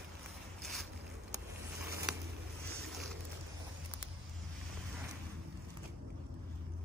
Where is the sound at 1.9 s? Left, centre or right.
Centre.